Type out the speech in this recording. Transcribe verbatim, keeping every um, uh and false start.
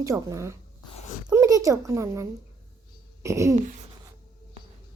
จบนะ ก็ไม่ได้จบขนาดนั้น